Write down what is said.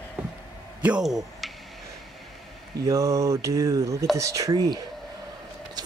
Yo! Yo, dude, look at this tree. It's